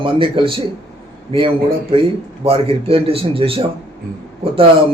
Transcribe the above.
మంది కలిసి మేము కూడా పోయి వారికి రిప్రజెంటేషన్ చేశాం. కొత్త.